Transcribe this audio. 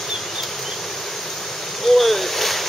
Ole.